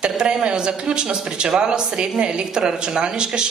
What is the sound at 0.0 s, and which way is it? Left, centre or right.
Speech, centre.